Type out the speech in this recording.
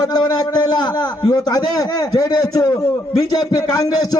ಬದಲಾವಣೆ ಆಗ್ತಾ ಇಲ್ಲ. ಇವತ್ತು ಅದೇ ಜೆಡಿಎಸ್, ಬಿಜೆಪಿ, ಕಾಂಗ್ರೆಸ್.